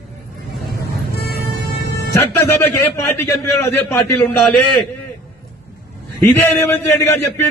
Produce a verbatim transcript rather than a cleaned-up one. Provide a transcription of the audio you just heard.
చట్టసభకి ఏ పార్టీకి ఎంపీ అదే పార్టీలు ఉండాలి. ఇదే రేవంత్ రెడ్డి గారు చెప్పి.